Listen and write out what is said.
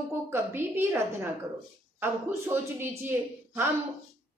को कभी भी रद्द ना करो। अब खुद सोच लीजिए, हम।